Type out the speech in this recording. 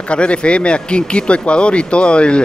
Carrera FM aquí en Quito, Ecuador, y todo el